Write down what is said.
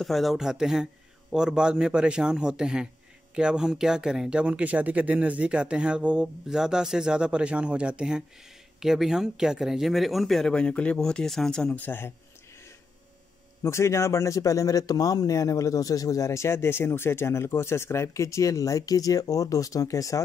फ़ायदा उठाते हैं और बाद में परेशान होते हैं कि अब हम क्या करें। जब उनकी शादी के दिन नज़दीक आते हैं वो ज़्यादा से ज़्यादा परेशान हो जाते हैं कि अभी हम क्या करें। ये मेरे उन प्यारे भाइयों के लिए बहुत ही आसान सा नुस्खा है। नुस्खे की जाना बढ़ने से पहले मेरे तमाम नए आने वाले दोस्तों से गुजारिश है, देसी नुस्खे चैनल को सब्सक्राइब कीजिए, लाइक कीजिए और दोस्तों के साथ।